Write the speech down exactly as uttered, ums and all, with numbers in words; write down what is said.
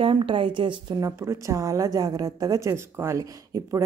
Time try చేస్తున్నప్పుడు చాలా జాగ్రత్తగా చేసుకోవాలి. ఇప్పుడు.